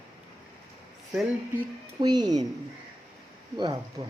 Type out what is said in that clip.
Selfie queen. Baba.